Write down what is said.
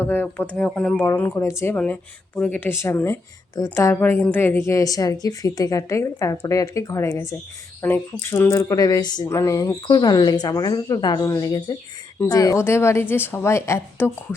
প্রথমে ওখানে বরণ করেছে, মানে পুরো গেটের সামনে। তো তারপরে কিন্তু এদিকে এসে আর কি ফিতে কাটে, তারপরে আর কি ঘরে গেছে। মানে খুব সুন্দর করে বেশ, মানে খুবই ভালো লেগেছে আমার কাছে, তো দারুণ লেগেছে যে ওদের বাড়ি যে সবাই এত খুশি।